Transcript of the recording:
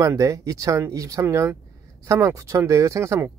대, 2023년 4만 9천 대의 생산.